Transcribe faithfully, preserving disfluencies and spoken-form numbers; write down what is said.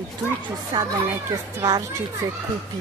Tu ću sada neke stvarčice kupiti.